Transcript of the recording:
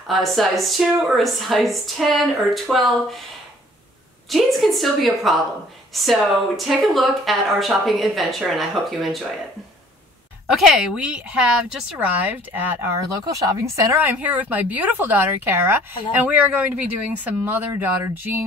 A size 2 or a size 10 or 12, jeans can still be a problem. So take a look at our shopping adventure and I hope you enjoy it. Okay, we have just arrived at our local shopping center. I'm here with my beautiful daughter, Kara. Hello. And we are going to be doing some mother-daughter jean